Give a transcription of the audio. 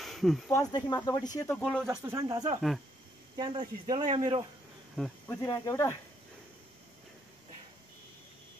5देखि माथिल्लोपट्टि सेतो गोलो जस्तो छ नि, थाहा छ? त्यहाँनिर खिच्दै ल यहाँ मेरो कुदिरहेको एउटा।